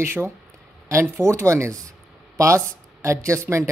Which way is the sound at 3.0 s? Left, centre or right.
Right.